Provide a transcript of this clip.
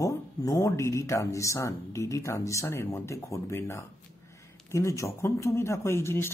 No DD transition, DD transition এর মধ্যে ঘটবে না। কিন্তু যখন তুমি দেখো এই জিনিসটা।